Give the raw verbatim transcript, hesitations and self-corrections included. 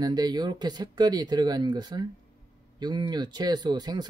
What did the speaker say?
있는데 이렇게 색깔이 들어간 것은 육류, 채소, 생선.